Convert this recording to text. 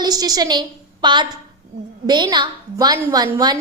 Police સ્ટેશને part 2ના 111.